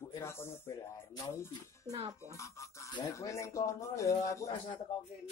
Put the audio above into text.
Buke ra kon ngebel Harno iki. Kenapa? Lah kowe ning kono ya aku rasa teko kene.